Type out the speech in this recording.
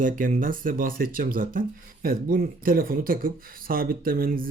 Özelliklerinden size bahsedeceğim zaten. Evet, bu telefonu takıp sabitlemenizi